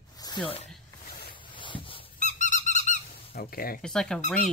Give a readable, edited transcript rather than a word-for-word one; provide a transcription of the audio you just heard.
Feel it. Okay. It's like a rain.